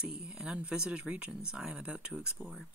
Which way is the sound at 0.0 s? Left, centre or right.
Centre.